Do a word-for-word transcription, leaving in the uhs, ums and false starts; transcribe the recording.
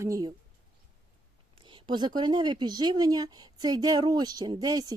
Позакореневе підживлення — це йде розчин десять.